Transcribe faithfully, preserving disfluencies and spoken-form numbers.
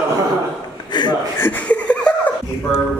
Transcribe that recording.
Paper.